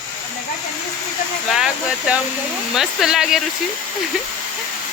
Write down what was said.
સ્વાગતમ. મસ્ત લાગે ઋષિ.